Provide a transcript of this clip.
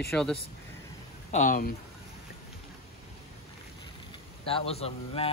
Show this. That was a